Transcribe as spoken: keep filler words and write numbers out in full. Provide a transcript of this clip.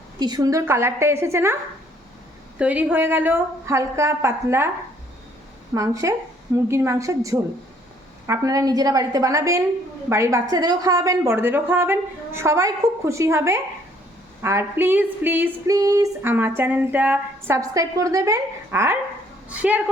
কি সুন্দর কালারটা এসেছে না? তৈরি হয়ে গেল হালকা পাতলা মাংসের, মুরগির মাংসের ঝোল। আপনারা নিজেরা বাড়িতে বানাবেন, বাড়ির বাচ্চাদেরও খাওয়াবেন, বড়দেরও খাওয়াবেন, সবাই খুব খুশি হবে। আর please please please আমার চ্যানেলটা সাবস্ক্রাইব করে দেবেন আর শেয়ার।